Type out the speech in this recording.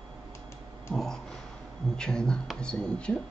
О, нечаянно, извините.